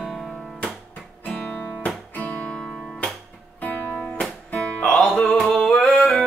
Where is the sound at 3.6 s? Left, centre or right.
Left.